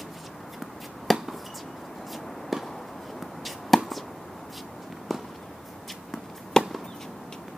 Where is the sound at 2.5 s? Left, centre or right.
Centre.